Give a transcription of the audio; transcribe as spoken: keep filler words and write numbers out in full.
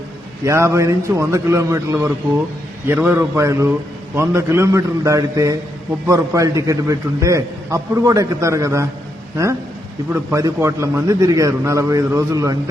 యాభై నుంచి వంద కిలోమీటర్ల వరకు ఇరవై రూపాయలు, వంద కిలోమీటర్లు దాటితే ముప్పై రూపాయలు టికెట్ పెట్టుంటే అప్పుడు కూడా ఎక్కుతారు కదా. ఆ? ఇప్పుడు పది కోట్ల మంది తిరిగారు నలభై ఐదు రోజుల్లో అంటే.